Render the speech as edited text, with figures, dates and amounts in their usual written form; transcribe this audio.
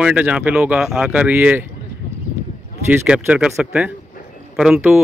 Point है जहाँ पे लोग आकर ये चीज़ कैप्चर कर सकते हैं, परंतु।